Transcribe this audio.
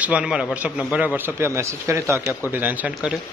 1 हमारा WhatsApp number है, WhatsApp पे आप मैसेज करें ताकि आपको डिज़ाइन सेंड करें।